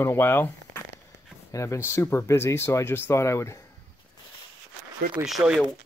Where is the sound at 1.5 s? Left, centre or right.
Left.